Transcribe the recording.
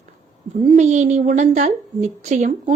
உண்மையை நீ உணர்ந்தால் நிச்சயம்.